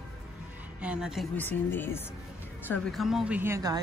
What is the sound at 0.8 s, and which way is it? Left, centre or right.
Speech, centre.